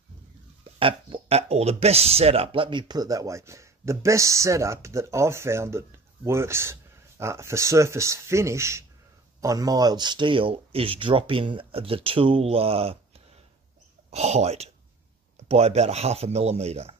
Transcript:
or the best setup, let me put it that way, the best setup that I've found that works for surface finish on mild steel is dropping the tool height by about a half a millimeter.